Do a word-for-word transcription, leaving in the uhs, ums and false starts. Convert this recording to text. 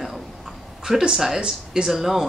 Criticized is alone.